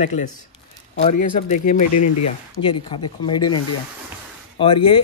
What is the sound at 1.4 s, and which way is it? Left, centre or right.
Speech, left.